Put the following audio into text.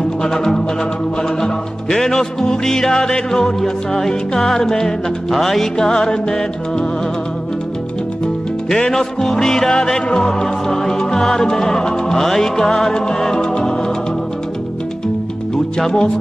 Que nos cubrirá de glorias, ay Carmela, ay Carmela. Que nos cubrirá de glorias, ay Carmela, ay Carmela. Luchamos.